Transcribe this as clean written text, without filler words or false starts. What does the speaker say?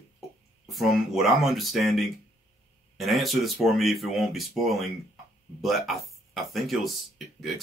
From what I'm understanding, and answer this for me if it won't be spoiling, but I think it was